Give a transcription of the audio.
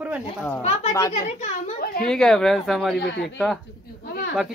हाँ। पापा जी कर रहे काम। ठीक है फ्रेंड्स, हमारी बेटी एकता। बाकी।